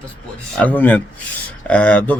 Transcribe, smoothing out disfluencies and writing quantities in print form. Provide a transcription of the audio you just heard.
Аргумент. Добре.